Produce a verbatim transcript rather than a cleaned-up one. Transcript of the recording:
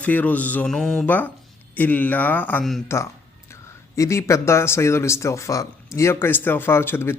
జునూబ ఇల్లా అంత. ఇది పెద్ద సయ్యదుల్ ఇస్తిగ్ఫార్. ఈ యొక్క ఇస్తిగ్ఫార్ చదివితే.